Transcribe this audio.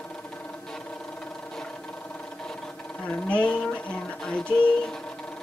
Name and ID.